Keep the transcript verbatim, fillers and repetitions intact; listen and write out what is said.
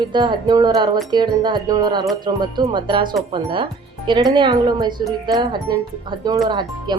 ಯುದ್ಧ ಹದಿನೇಳುನೂರ ಅರವತ್ತೇಳರಿಂದ ಹದಿನೇಳುನೂರ ಅರವತ್ತೊಂಬತ್ತು ಮದ್ರಾಸ್ ಒಪ್ಪಂದ. ಎರಡನೇ ಆಂಗ್ಲೋ ಮೈಸೂರು ಯುದ್ಧ ಹದಿನೆಂಟು ಹದಿನೇಳುನೂರ ಹದ್.